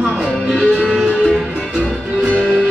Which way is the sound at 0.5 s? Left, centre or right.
Left.